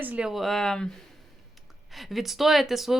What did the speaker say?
Відстояти свою.